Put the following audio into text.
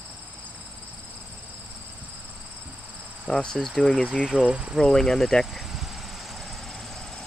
Boss is doing his usual rolling on the deck.